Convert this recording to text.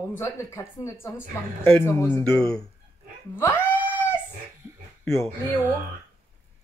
Warum sollten das Katzen das sonst machen, was sie zu Hause Ende. Was? Ja. Leo?